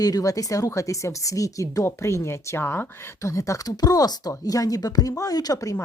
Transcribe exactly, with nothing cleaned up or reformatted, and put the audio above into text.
Розширюватися, рухатися в світі до прийняття, то не так то просто. Я ніби приймаюча, приймаю.